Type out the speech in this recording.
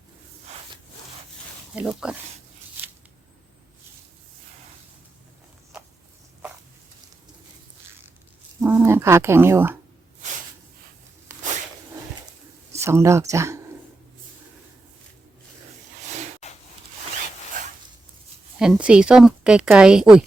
ให้ลูกก่อน ยังขาแข็งอยู่ สองดอกจ้ะ เห็นสีส้มไกลๆ อุ้ย